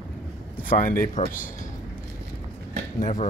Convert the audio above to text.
Find a purpose. Never.